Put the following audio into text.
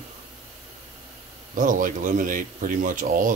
That'll like eliminate pretty much all